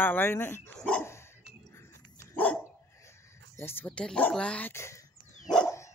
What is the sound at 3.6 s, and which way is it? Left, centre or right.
Speech, left.